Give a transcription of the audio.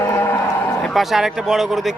এর পাশে আরেকটা বড় গরু।